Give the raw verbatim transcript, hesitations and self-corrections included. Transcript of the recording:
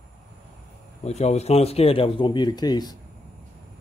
Which I was kinda scared that was gonna be the case.